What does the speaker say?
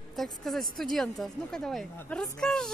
Так сказать, студентов. Ну-ка давай, расскажи.